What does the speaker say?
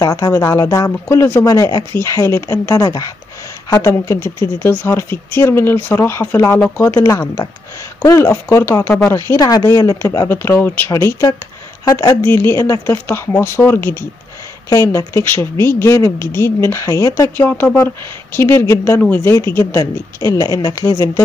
تعتمد على دعم كل زملائك في حالة أنت نجحت. حتى ممكن تبتدي تظهر في كتير من الصراحة في العلاقات اللي عندك. كل الأفكار تعتبر غير عادية اللي بتبقى بتراود شريكك هتأدي لأنك تفتح مسار جديد، كأنك تكشف بيه جانب جديد من حياتك يعتبر كبير جدا وذاتي جدا ليك، إلا أنك لازم.